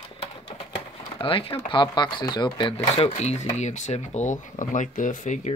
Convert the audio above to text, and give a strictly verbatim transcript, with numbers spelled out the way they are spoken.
I like how pop boxes open. They're so easy and simple, unlike the figure.